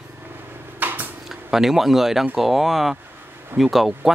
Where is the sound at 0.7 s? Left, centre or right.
Right.